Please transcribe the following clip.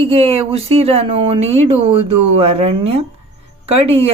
ಉಸಿರನು ನೀಡುವುದು ಅರಣ್ಯ. ಕಡಿಯ.